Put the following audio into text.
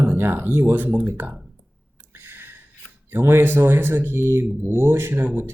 이 what은 뭡니까? 영어에서 해석이 무엇이라고?